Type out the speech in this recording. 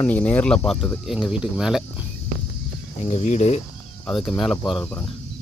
நீங்கள் நேரில் பார்த்தது எங்கள் வீட்டுக்கு மேலே, எங்கள் வீடு அதுக்கு மேலே போகிறாரு பாருங்க.